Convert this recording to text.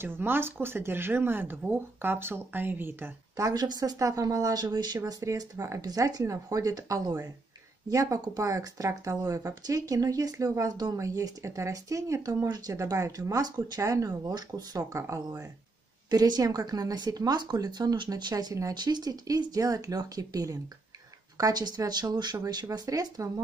В маску содержимое двух капсул Айвита. Также в состав омолаживающего средства обязательно входит алоэ. Я покупаю экстракт алоэ в аптеке, но если у вас дома есть это растение, то можете добавить в маску чайную ложку сока алоэ. Перед тем, как наносить маску, лицо нужно тщательно очистить и сделать легкий пилинг. В качестве отшелушивающего средства